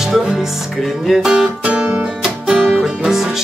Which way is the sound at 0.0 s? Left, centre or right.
Centre.